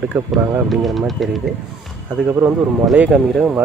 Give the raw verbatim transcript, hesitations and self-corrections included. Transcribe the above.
எடுக்க போகிறாங்க அப்படிங்கிற மாதிரி தெரியுது. அதுக்கப்புறம் வந்து ஒரு மலையை காமிக்கிறாங்க.